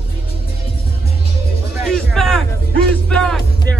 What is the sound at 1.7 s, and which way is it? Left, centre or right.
Music, centre.